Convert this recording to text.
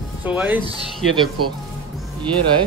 So guys ये देखो, ये रहे।